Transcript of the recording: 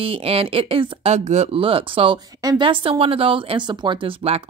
And it is a good look. So invest in one of those and support this black